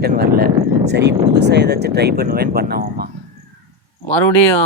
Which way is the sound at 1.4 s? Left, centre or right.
Right.